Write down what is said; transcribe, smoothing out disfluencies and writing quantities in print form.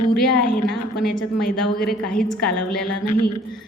पुऱ्या आहे ना, आपण याच्यात मैदा वगैरे काहीच कालवलेला नाही.